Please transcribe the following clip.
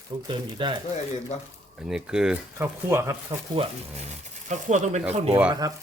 ต้องเติมอีกได้ ก็เย็นปะ อันนี้คือ ข้าวคั่วครับข้าวคั่วข้าวคั่วต้องเป็นข้าวเหนียวนะครับ